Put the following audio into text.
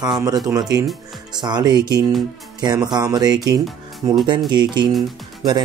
කාමර තුනකින්, සාලයකින්, කෑම කාමරයකින්, මුළුතැන් ගෙයකින්.